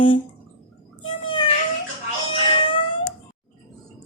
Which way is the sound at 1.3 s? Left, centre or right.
Left.